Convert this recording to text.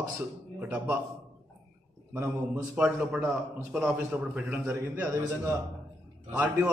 Box, ఒక డబ్బా మనము మున్సిపాలిటీ లోపల, మున్సిపల్ ఆఫీస్ లోపల పెట్టడం జరిగింది. అదేవిధంగా ఆర్డీఓ.